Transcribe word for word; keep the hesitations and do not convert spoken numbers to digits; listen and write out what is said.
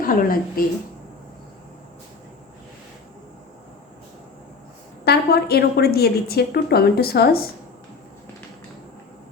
ভালো লাগবে। তারপর এর উপরে দিয়ে দিচ্ছি একটু টমেটো সস।